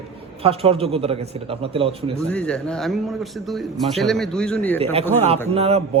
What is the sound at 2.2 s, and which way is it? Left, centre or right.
Speech, centre.